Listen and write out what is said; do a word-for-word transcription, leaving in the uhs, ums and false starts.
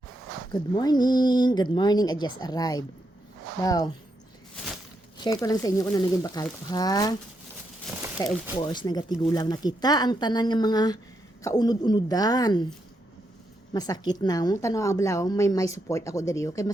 Good morning. Good morning. I just arrived. Wow. Share ko lang sa inyo kung ano naging bakal ko, ha. Kay of course, nagatigulang na kita ang tanan nga mga kaunod-unudan. Masakit na. Ang tanaw ang balaw, may may support ako diri kay.